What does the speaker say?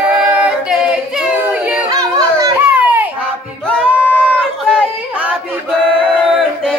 Birthday to you. Hey! Happy birthday, happy birthday.